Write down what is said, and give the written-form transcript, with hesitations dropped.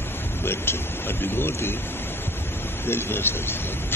But a devotee, there is no such thing.